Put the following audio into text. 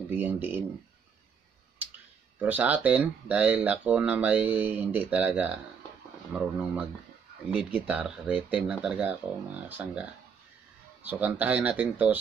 Bigyang diin. Pero sa atin, dahil ako na may hindi talaga marunong mag lead guitar, rhythm lang talaga ako, mga kasangga. So kantahin natin to.